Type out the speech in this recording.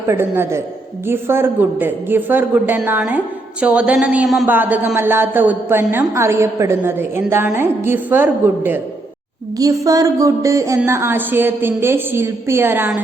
അറിയപ്പെടുന്നത്? Gifford good. Gifford good എന്നാണ് ചോദന നിയമം ബാധകമല്ലാത്ത ഉത്പന്നം അറിയപ്പെടുന്നത്. എന്താണ്? Gifford good. Gifford good എന്ന ആശയത്തിന്റെ ശില്പി ആരാണ്?